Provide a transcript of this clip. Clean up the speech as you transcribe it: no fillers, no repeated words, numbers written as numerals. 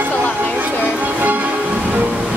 It's a lot nicer.